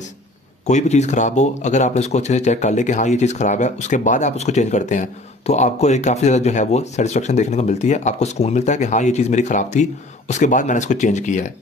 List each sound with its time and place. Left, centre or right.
0.7 s speech: left